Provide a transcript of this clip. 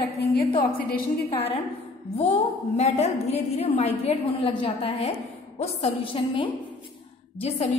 रखेंगे तो ऑक्सीडेशन के कारण वो मेटल धीरे धीरे माइग्रेट होने लग जाता है उस सोल्यूशन में, जिस सोल्यूशन।